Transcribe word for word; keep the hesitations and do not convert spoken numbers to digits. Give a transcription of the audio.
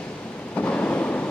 (no speech)